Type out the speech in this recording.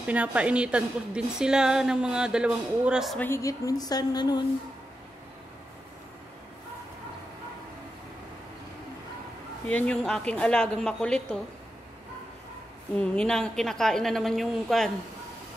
Pinapainitan ko din sila ng mga 2 oras mahigit minsan, ganun. Yan yung aking alagang makulit, oh. Kinakain na naman yung kan.